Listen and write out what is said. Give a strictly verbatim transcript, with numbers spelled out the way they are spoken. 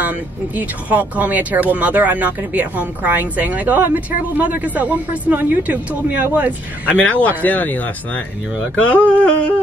Um, if you call, call me a terrible mother, I'm not gonna be at home crying saying like, oh, I'm a terrible mother because that one person on YouTube told me I was. I mean, I walked in on you last night and you were like, oh.